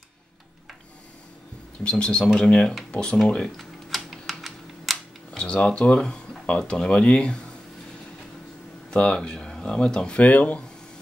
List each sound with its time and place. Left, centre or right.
1.8 s speech: centre
3.5 s typing: centre
5.3 s speech: centre
8.9 s speech: centre
10.1 s speech: left